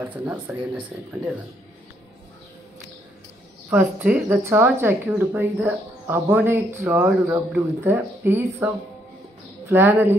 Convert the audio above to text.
சொன்னால் சரியான statement எழுதணும். First, the charge acquired by the ebonite rod rubbed with a piece of flannel.